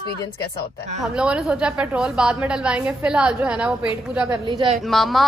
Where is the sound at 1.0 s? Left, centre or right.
Centre.